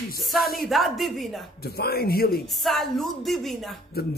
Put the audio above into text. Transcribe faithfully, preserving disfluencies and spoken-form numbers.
Sanidad divina. Divine healing. Salud divina. The